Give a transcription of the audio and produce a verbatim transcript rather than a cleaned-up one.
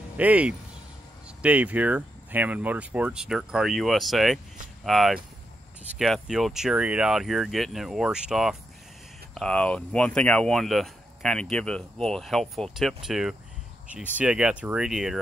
Hey, it's Dave here, Hammond Motorsports, DIRTcar U S A. I uh, just got the old Chariot out here getting it washed off. Uh, one thing I wanted to kind of give a little helpful tip to, as you see I got the radiator.